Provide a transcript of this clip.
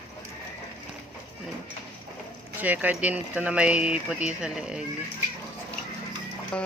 Ayan. Checkered din ito na may puti sa leeg.